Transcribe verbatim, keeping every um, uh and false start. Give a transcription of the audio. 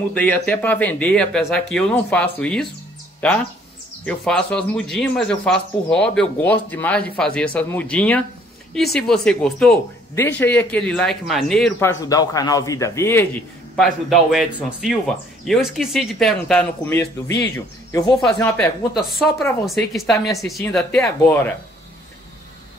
Muda aí até para vender, apesar que eu não faço isso, tá? Eu faço as mudinhas, mas eu faço por hobby, eu gosto demais de fazer essas mudinhas. E se você gostou, deixa aí aquele like maneiro para ajudar o canal Vida Verde, para ajudar o Edson Silva. E eu esqueci de perguntar no começo do vídeo, eu vou fazer uma pergunta só para você que está me assistindo até agora.